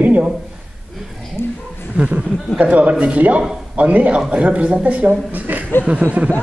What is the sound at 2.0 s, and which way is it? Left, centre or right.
A man's voice, right.